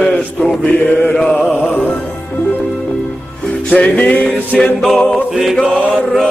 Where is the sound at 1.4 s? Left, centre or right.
Left.